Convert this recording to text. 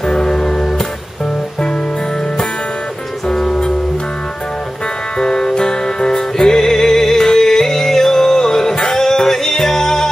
(no speech)